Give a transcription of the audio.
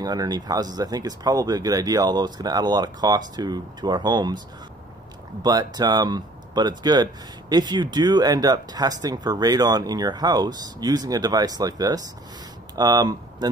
Underneath houses, I think is probably a good idea, although it's going to add a lot of cost to our homes. But it's good. If you do end up testing for radon in your house using a device like this, and